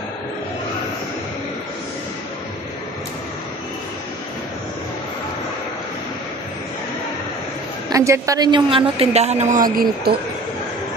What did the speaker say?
Andyan pa rin yung ano, tindahan ng mga ginto.